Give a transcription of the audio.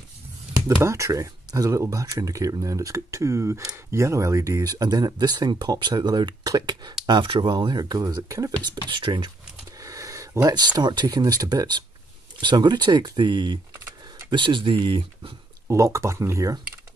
The battery has a little battery indicator in the end. It's got two yellow LEDs, and then this thing pops out the loud click after a while. There it goes. It kind of is a bit strange. Let's start taking this to bits. So I'm going to take this is the lock button here.